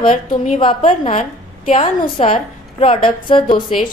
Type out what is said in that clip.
तुम्ही वापरणार त्यानुसार प्रॉडक्टचं डोसेज.